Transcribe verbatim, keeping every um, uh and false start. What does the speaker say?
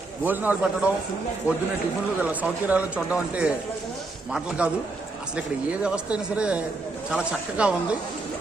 భోజనాలు పెట్టడం, పొద్దున్నే టిఫిన్లు, వీళ్ళ సౌకర్యాలు చూడడం అంటే మాటలు కాదు. అసలు ఇక్కడ ఏ వ్యవస్థ అయినా సరే చాలా చక్కగా ఉంది.